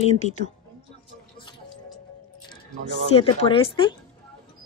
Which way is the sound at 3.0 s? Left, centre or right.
Centre.